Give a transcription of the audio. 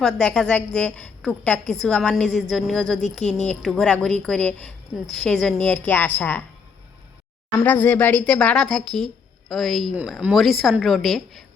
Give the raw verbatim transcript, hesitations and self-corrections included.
দেখা যাক যে টুকটাক কিছু আমার নিজের জন্যও যদি কিনি একটু ঘোরাঘুরি করে, সেই জন্যে আর কি আসা। আমরা যে বাড়িতে ভাড়া থাকি ওই মরিসন রোডে।